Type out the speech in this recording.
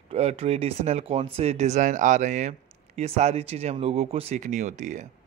Traditional कौन से design आ रहे हैं, ये सारी चीज़ें हम लोगों को सीखनी होती है।